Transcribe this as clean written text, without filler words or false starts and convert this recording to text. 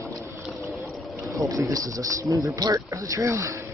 Hopefully this is a smoother part of the trail.